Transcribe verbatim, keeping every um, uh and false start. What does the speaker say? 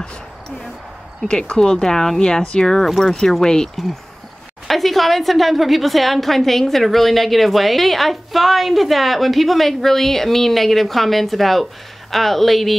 Yeah. And get cooled down. Yes, you're worth your weight. I see comments sometimes where people say unkind things in a really negative way. I find that when people make really mean negative comments about uh, ladies,